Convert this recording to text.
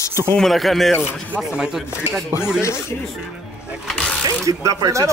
Toma na canela. Nossa, mas isso aqui tá duro, hein? Quem que dá partida?